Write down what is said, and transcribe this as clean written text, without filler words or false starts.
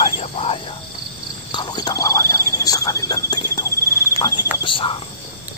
Bahaya, bahaya. Kalau kita melawan yang ini sekali lentik itu anginnya besar.